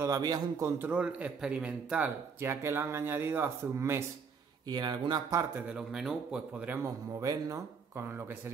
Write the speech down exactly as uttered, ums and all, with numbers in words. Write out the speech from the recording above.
Todavía es un control experimental, ya que lo han añadido hace un mes y en algunas partes de los menús pues podremos movernos con lo que sería.